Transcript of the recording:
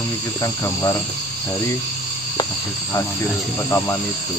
Memikirkan gambar dari hasil rekaman itu.